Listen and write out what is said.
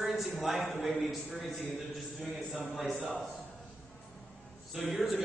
Experiencing life the way we experience it, they're just doing it someplace else. So years ago,